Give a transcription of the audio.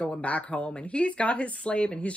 Going back home, and he's got his slave and he's